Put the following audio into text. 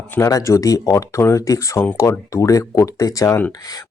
আপনারা যদি অর্থনৈতিক সংকট দূরে করতে চান।